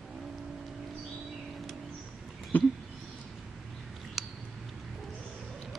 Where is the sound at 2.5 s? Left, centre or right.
Left.